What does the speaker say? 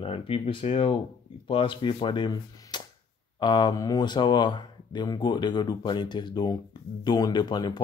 And people say, yo, past paper them, most of what them go they go do pon the test don't depend on the.